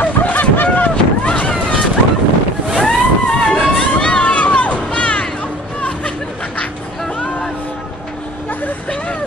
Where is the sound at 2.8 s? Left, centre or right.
Centre.